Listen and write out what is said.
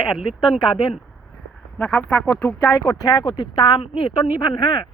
@littlegarden นะครับฝากกดถูกใจกดแชร์กดติดตามนี่ต้นนี้1,500